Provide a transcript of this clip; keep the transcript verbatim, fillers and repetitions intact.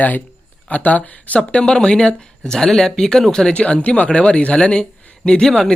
आहेत. आता सप्टेंबर महिन्यात झालेल्या पीक नुकसानीची अंतिम आकडेवारी झाल्याने निधी मागणी.